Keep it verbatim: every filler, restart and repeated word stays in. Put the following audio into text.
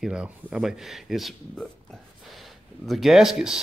You know, I mean, it's the gasket.